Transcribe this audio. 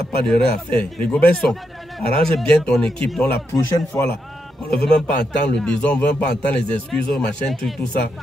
Pas d'erreur à faire. Rigobert Song, arrange bien ton équipe. Donc la prochaine fois là, on ne veut même pas entendre le désordre, on ne veut même pas entendre les excuses, machin, truc, tout ça.